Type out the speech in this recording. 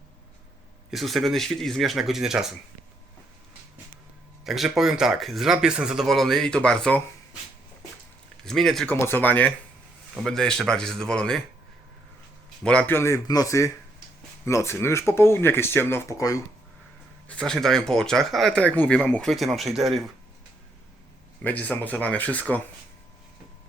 Jest ustawiony świt i zmierz na godzinę czasu. Także powiem tak, z lampy jestem zadowolony i to bardzo. Zmienię tylko mocowanie, to będę jeszcze bardziej zadowolony. Bo lampiony w nocy, no już po południu, jak jest ciemno w pokoju, strasznie dają po oczach, ale tak jak mówię, mam uchwyty, mam shadery, będzie zamocowane wszystko.